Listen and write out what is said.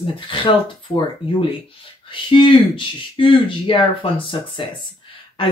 Met geld voor jullie. Huge, huge jaar van succes.